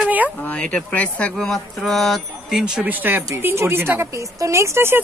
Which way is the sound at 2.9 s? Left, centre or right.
Right.